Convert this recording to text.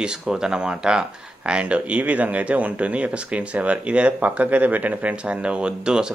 తీసుకోదన్నమాట. And ఈ విధంగా అయితే ఉంటుంది ఈ యొక్క స్క్రీన్ సేవర్. ఇదైతే పక్కకైతే పెట్టండి ఫ్రెండ్స్, అండ్ వద్దు అసలు.